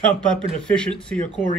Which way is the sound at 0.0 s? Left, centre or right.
Centre.